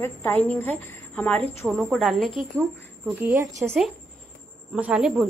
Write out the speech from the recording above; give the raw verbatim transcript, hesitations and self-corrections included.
Timing है हमारे छोलों को डालने की। क्यों? क्योंकि ये अच्छे से मसाले भुन।